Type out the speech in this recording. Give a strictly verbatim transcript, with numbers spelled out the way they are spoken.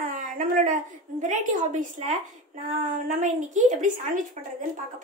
நம்மளோட வெரைட்டி ஹாபீஸில் நான் நம்ம இன்னைக்கு எப்படி சாண்ட்விச் பண்ணுறதுன்னு பார்க்க.